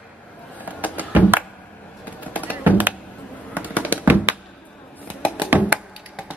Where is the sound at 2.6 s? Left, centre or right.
Right.